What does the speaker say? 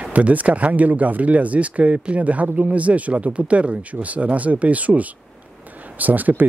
Vedeți că Arhanghelul Gavril i-a zis că e plină de Harul Dumnezeu și Atotputernic și o să nască pe Iisus. O să nască pe